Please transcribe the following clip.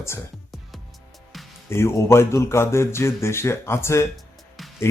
আছে। এই ওবায়দুল কাদের যে দেশে আছে।